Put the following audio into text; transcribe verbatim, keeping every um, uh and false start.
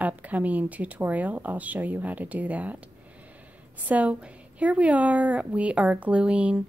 Upcoming tutorial, I'll show you how to do that. So here we are, we are gluing.